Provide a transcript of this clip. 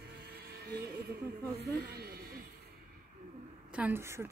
O zaten fazla. Bir tane de şurada.